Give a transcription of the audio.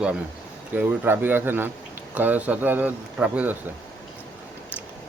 आम्ही की एवढी ट्रॅफिक असते ना, सतत ट्रॅफिकच असतं.